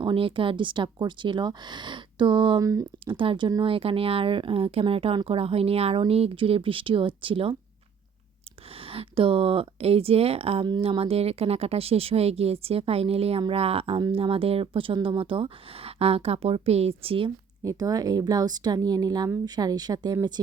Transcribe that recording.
অনেক ডিস্টার্ব করছিল, তো তার জন্য এখানে আর ক্যামেরাটা অন করা হয়নি। আর অনেক জোরে বৃষ্টিও হচ্ছিল। তো এই যে আমাদের কেনাকাটা শেষ হয়ে গিয়েছে, ফাইনালি আমরা আমাদের পছন্দ মতো কাপড় পেয়েছি। এই তো এই ব্লাউজটা নিয়ে নিলাম শাড়ির সাথে ম্যাচিং।